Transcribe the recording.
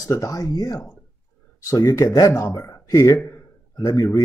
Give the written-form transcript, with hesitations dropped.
The die yield. So you get that number here. Let me read.